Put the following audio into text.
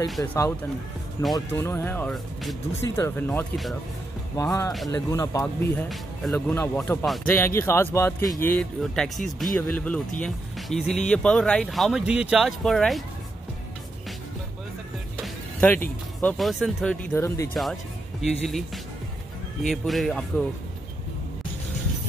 Side पे south and north दोनों हैं, और जो दूसरी तरफ है नॉर्थ की तरफ, वहाँ लगूना पार्क भी है, लगूना वाटर पार्क। यहाँ की ख़ास बात कि ये टैक्सीज़ भी अवेलेबल होती हैं ईजिली। ये per ride how much do you charge per ride? 30 per person, 30 dirham they charge usually. ये पूरे आपको।